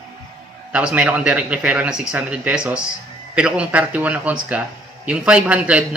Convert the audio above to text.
Tapos mayroon kang direct referral na 600 pesos. Pero kung 31 accounts ka, yung 500.